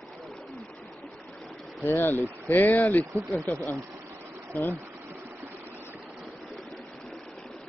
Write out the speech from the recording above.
Herrlich, herrlich, guckt euch das an. Ja?